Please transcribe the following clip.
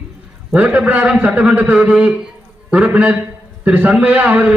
ஓட்டப்பிடாரம் சட்டமன்ற தொகுதி உறுப்பினர் திரு சண்மையா அவர்கள்.